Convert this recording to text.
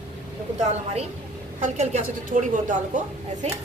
देखो दाल हमारी हल्के हल्के से थोड़ी बहुत दाल को ऐसे।